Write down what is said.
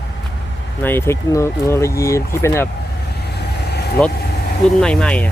ในเทคโนโลยีที่เป็นแบบ รถรุ่นใหม่ๆ